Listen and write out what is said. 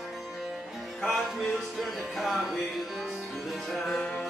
Cartwheels turn to cartwheels through the town.